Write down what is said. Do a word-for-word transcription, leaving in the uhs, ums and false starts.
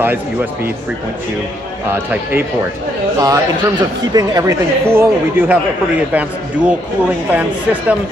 U S B three point two uh, Type A port. Uh, in terms of keeping everything cool, we do have a pretty advanced dual cooling fan system.